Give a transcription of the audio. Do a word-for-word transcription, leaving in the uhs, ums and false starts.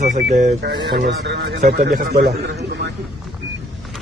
Así que con los Zetas vieja escuela.